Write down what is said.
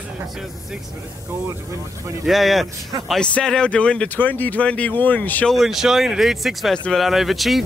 2006 with its goal to win the 2021. Yeah. I set out to win the 2021 Show and Shine at 8-6 Festival, and I've achieved.